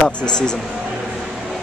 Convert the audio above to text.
Cups this season.